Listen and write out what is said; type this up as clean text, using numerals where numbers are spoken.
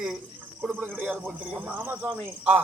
குடும்பம் கிடையாது போல் தெரியும். ஆமா சுவாமி.